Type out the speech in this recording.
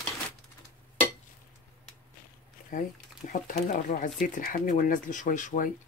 هاي نحط هلا الرو على الزيت الحمي وننزله شوي شوي.